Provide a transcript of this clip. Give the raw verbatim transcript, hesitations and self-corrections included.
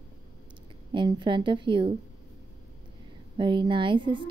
In front of you. Very nice.